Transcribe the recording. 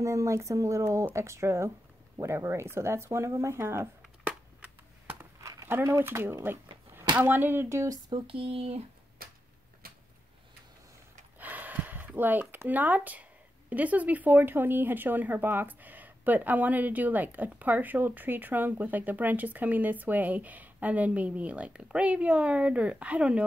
And then like some little extra whatever, right? So that's one of them I have. I don't know what to do. Like, I wanted to do spooky, like, not, this was before Toni had shown her box, but I wanted to do like a partial tree trunk with like the branches coming this way, and then maybe like a graveyard, or I don't know.